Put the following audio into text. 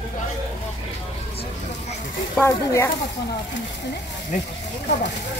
Barbunya. Kabak onu altın üstüne. Ne? Kabak.